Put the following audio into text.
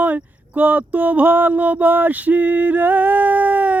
কত ভালোবাসি রে।